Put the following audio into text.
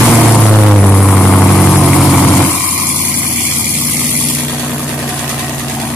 (no speech)